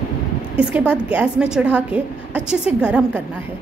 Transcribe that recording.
इसके बाद गैस में चढ़ा के अच्छे से गर्म करना है।